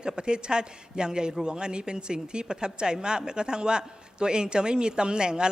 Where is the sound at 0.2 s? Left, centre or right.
Right.